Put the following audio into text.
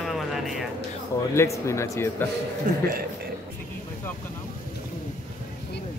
मज़ा नहीं आया। हॉर्लिक्स पीना चाहिए था। आपका नाम?